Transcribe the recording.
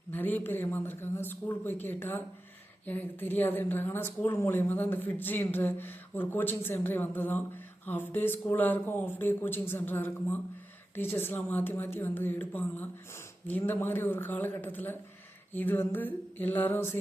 நிறைய பேர் ஏமாந்துருக்காங்க. ஸ்கூல் போய் கேட்டால் எனக்கு தெரியாதுன்றாங்க. ஆனால் ஸ்கூல் மூலியமாக தான் இந்த ஃபிட்ஜின்ற ஒரு கோச்சிங் சென்டரே வந்ததாம். ஹாஃப் டே ஸ்கூலாக இருக்கும், half day coaching சென்டராக இருக்குமா. டீச்சர்ஸ்லாம் மாற்றி மாற்றி வந்து எடுப்பாங்களாம். இந்த மாதிரி ஒரு காலகட்டத்தில் இது வந்து எல்லோரும்.